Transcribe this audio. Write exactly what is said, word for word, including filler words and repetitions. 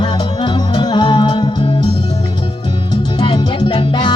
ถ้าเสียงดัง